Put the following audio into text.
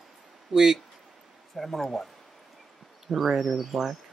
Weak. Ceremonial one. The red or the black.